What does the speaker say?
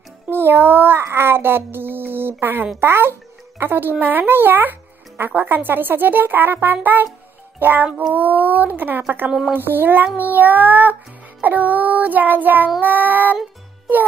Mio ada di pantai atau di mana ya? Aku akan cari saja deh ke arah pantai. Ya ampun, kenapa kamu menghilang, Mio? Aduh, jangan-jangan.